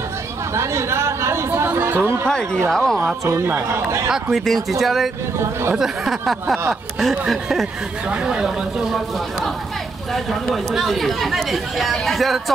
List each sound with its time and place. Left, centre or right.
0.6 s speech: right
2.2 s speech: centre
4.1 s speech: centre
5.4 s speech: right
5.8 s speech: centre
8.1 s speech: centre
10.1 s speech: centre